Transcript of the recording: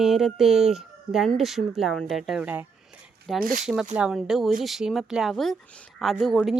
നേരത്തെ രണ്ട് ശീമപ്ലാവുണ്ട് കേട്ടോ ഇവിടെ. രണ്ട് ശീമപ്ലാവുണ്ട്. ഒരു ശീമപ്ലാവ് അത് ഒടിഞ്ഞു.